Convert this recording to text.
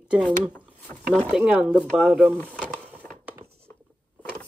Down, nothing on the bottom.